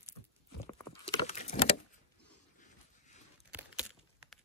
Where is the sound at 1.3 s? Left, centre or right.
Left.